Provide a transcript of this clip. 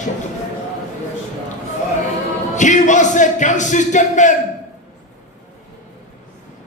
He was a consistent man.